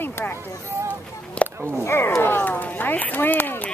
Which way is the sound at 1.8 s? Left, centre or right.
Left.